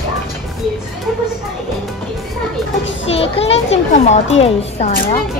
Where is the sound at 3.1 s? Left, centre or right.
Centre.